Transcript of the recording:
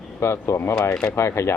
ก็สวมเข้าไปค่อยๆขยับ